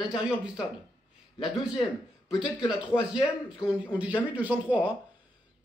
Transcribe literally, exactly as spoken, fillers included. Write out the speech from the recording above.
L'intérieur du stade. La deuxième, peut-être que la troisième, parce qu'on ne dit jamais deux cent trois, hein.